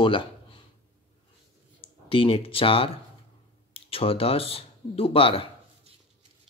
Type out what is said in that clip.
16, 3 1 4, 6 10, 2 12।